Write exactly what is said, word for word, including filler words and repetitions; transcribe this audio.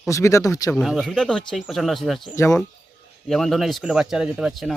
অসুবিধা তো হচ্ছে আপনার? হ্যাঁ, অসুবিধা তো হচ্ছেই, প্রচণ্ড অসুবিধা হচ্ছে। যেমন? যেমন ধরুন, স্কুলে বাচ্চারা যেতে পারছে না।